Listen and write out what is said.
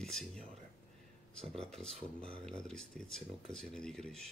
Il Signore saprà trasformare la tristezza in occasione di crescita.